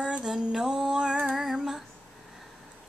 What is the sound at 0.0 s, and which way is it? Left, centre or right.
Female singing, centre.